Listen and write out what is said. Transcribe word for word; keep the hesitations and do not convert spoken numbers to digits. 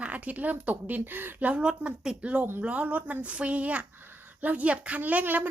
ระอาทิตย์เริ่มตกดิน แล้วรถมันติดหล่มล้อรถมันฟรีอะ เราเหยียบคันเร่งแล้วมัน